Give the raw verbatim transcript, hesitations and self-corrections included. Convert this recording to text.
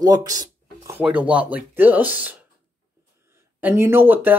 Looks quite a lot like this. And you know what that